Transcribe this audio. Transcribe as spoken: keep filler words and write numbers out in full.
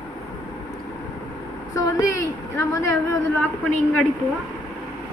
So வந்து நம்ம வந்து எப்பவுமே வந்து லாக் பண்ணி இங்கே அடிப்போம்.